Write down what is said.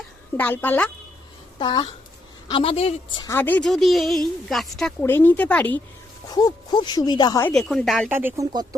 ডালপালা। তা আমাদের ছাদে যদি এই গাছটা করে নিতে পারি খুব খুব সুবিধা হয়। দেখুন ডালটা দেখুন কত।